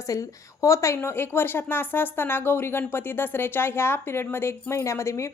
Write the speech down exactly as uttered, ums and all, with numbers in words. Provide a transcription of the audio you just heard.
असेल. हो ताईंनो, एक वर्षातनं असं असताना गौरी गणपती दसऱ्याच्या ह्या पिरियडमध्ये एक महिन्यामध्ये मी.